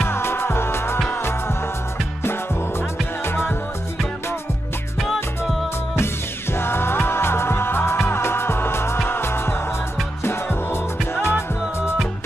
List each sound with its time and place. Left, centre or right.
0.0 s music: left
5.0 s music: centre
6.5 s music: left